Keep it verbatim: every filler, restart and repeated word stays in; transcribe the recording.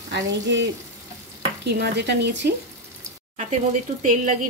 আর এই যে কিমা যেটা নিয়েছি, হাতের মধ্যে একটু তেল লাগিয়ে।